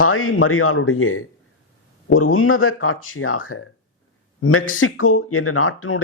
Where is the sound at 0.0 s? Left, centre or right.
Left.